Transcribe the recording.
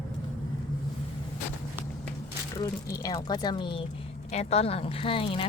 รุ่น EL ก็จะมีแอร์ตอนหลังให้นะ